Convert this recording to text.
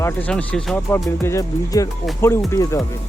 Station শেষ হওয়ার পর বেলগেছিয়া ব্রিজের ওপরে উঠে যেতে হবে।